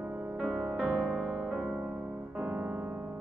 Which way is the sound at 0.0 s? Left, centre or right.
Right.